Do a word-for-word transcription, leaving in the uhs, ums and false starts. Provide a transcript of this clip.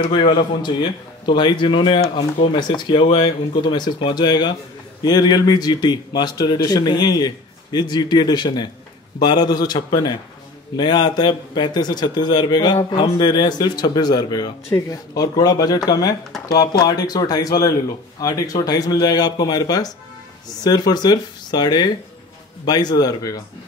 मेरे को ये वाला फ़ोन चाहिए, तो भाई जिन्होंने हमको मैसेज किया हुआ है उनको तो मैसेज पहुंच जाएगा। ये Realme G T master edition नहीं है, ये ये G T addition है, बारह दो सौ छप्पन है, नया आता है पैंतीस से छत्तीस हज़ार रुपये का, हम दे रहे हैं सिर्फ छब्बीस हज़ार रुपये का। ठीक है। और थोड़ा बजट कम है तो आपको आठ एक सौ अट्ठाईस वाला ले लो, आठ एक सौ अट्ठाईस मिल जाएगा आपको हमारे पास सिर्फ और सिर्फ साढ़े बाईस हज़ार रुपये का।